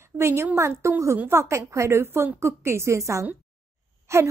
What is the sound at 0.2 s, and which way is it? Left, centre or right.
A woman's voice, right.